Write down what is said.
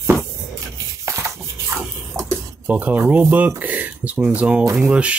Full color rule book. This one's all English.